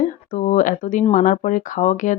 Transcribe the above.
তো এতদিন মানার পরে খাওয়া কি আর।